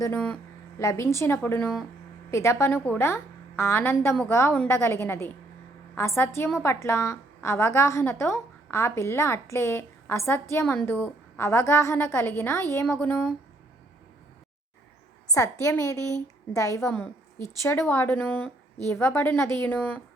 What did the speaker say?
లభించినప్పుడును పిదపను కూడా ఆనందముగా ఉండగలిగినది. అసత్యము పట్ల అవగాహనతో ఆ పిల్ల అట్లే అసత్యమందు అవగాహన కలిగిన ఏమగును? సత్యమేది? దైవము. ఇచ్చెడువాడును ఇవ్వబడినదియును.